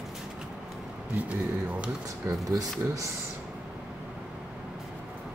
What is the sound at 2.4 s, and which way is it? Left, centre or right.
Speech, right.